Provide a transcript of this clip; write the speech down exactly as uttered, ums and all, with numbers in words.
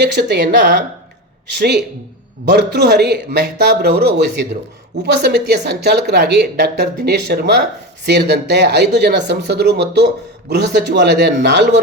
ಅಧ್ಯಕ್ಷತೆಯನ್ನು ಶ್ರೀ ಭರ್ತೃಹರಿ ಮೆಹ್ತಾಬ್ರವರು ವಹಿಸಿದರು. ಉಪಸಮಿತಿಯ ಸಂಚಾಲಕರಾಗಿ ಡಾಕ್ಟರ್ ದಿನೇಶ್ ಶರ್ಮಾ ಸೇರಿದಂತೆ ಐದು ಜನ ಸಂಸದರು ಮತ್ತು ಗೃಹ ಸಚಿವಾಲಯದ ನಾಲ್ವರು.